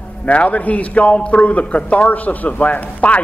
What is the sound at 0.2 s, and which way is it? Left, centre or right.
A man's voice, left.